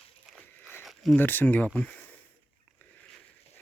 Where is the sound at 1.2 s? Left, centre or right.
Left.